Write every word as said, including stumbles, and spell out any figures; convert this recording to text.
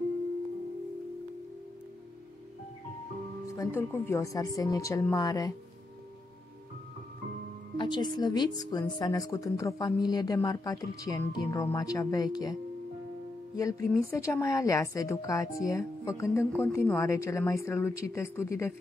Sfântul Cuvios Arsenie cel Mare. Acest slăvit sfânt s-a născut într-o familie de mari patricieni din Roma cea veche. El primise cea mai aleasă educație, făcând în continuare cele mai strălucite studii de